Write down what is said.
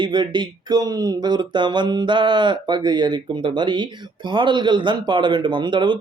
வெடிக்கும், ஒருத்தன் வந்தா பகையரிக்கும்ன்ற மாதிரி பாடல்கள் தான் பாட வேண்டும். அந்த அளவுக்கு.